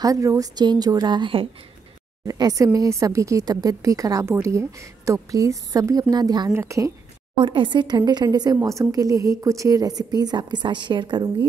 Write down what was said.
हर रोज़ change हो रहा है। ऐसे में सभी की तबीयत भी ख़राब हो रही है, तो प्लीज़ सभी अपना ध्यान रखें। और ऐसे ठंडे ठंडे से मौसम के लिए ही कुछ रेसिपीज़ आपके साथ शेयर करूंगी।